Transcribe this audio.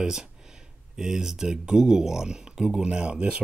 Is the Google one, Google Now. This